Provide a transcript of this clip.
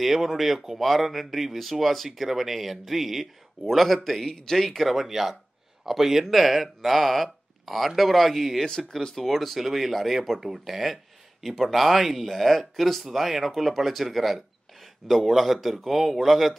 தேவனுடைய குமாரன் என்று விசுவாசிக்கிறவனே அன்றி உலகத்தை ஜெயிக்கிறவன் யார்? அப்ப என்ன, நான் ஆண்டவராகிய இயேசு கிறிஸ்துவோடு சிலுவையில் அறையப்பட்டு விட்டேன். இப்ப நான் இல்ல, கிறிஸ்து தான் எனக்குள்ள பழைச்சிருக்கிறார். இந்த உலகத்திற்கும் உலக